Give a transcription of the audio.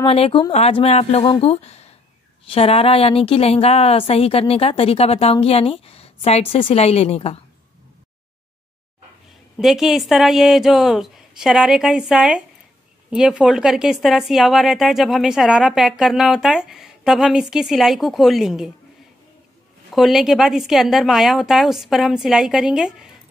वालेकुम। आज मैं आप लोगों को शरारा यानी कि लहंगा सही करने का तरीका बताऊंगी, यानी साइड से सिलाई लेने का। देखिए इस तरह ये जो शरारे का हिस्सा है ये फोल्ड करके इस तरह सिया हुआ रहता है। जब हमें शरारा पैक करना होता है तब हम इसकी सिलाई को खोल लेंगे। खोलने के बाद इसके अंदर माया होता है, उस पर हम सिलाई करेंगे।